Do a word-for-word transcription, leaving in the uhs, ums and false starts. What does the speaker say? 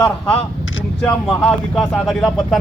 हा तुमच्या महाविकास आघाडीला बदला.